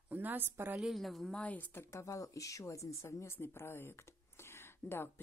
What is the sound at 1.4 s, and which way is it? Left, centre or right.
Speech, left.